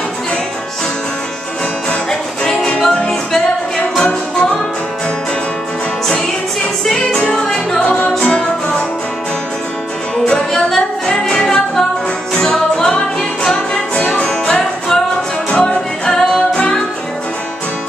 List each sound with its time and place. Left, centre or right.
1.9 s music: centre
7.2 s music: centre
10.2 s music: centre